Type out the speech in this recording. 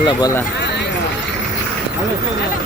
ભલે ભલે.